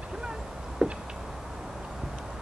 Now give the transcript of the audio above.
Come on.